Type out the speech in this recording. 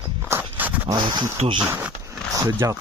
Але тут теж сидять.